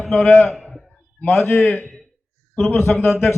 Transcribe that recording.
ಅವರೇ, ಮಾಜಿ ಕುರುಬರ ಸಂಘದ ಅಧ್ಯಕ್ಷ.